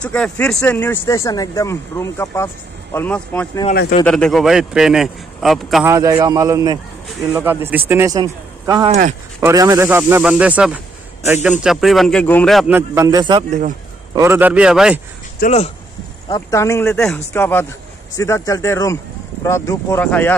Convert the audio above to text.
चुके हैं फिर से न्यू स्टेशन, एकदम रूम का पास ऑलमोस्ट पहुंचने वाला है। तो इधर देखो भाई ट्रेन है, अब कहाँ जाएगा मालूम नहीं, इन लोग का डेस्टिनेशन कहाँ है। और यहाँ में देखो अपने बंदे सब एकदम चपरी बन के घूम रहे हैं, अपने बंदे सब देखो। और उधर भी है भाई। चलो अब टर्निंग लेते हैं, उसका बाद सीधा चलते हैं रूम। पूरा धूप हो रखा है यार।